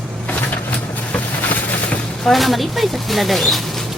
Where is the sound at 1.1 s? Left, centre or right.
Left.